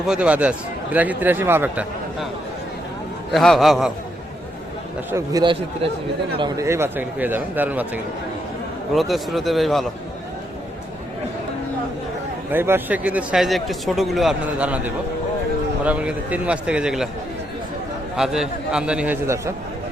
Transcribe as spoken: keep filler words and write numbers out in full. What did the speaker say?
হতে বাদে আছে বিরাশি তিরাশি মাপ একটা। হাও হাও হাও। দর্শক, বিরাশি তিরাশির ভিতরে মোটামুটি এই বাচ্চাগুলো পেয়ে যাবেন। দারুণ বাচ্চাগুলো, গ্রোথের স্রোতে বেশ ভালো। এই বাসে কিন্তু সাইজে একটু ছোটোগুলো আপনাদের ধারণা দেবো। মোটামুটি কিন্তু তিন মাস থেকে যেগুলো হাতে আমদানি হয়েছে দর্শক।